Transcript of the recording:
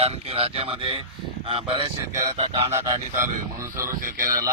कारण की राज्यामध्ये बऱ्याच शेतकऱ्याचा कांदा काढणी चालू आहे, म्हणून सर्व शेतकऱ्याला.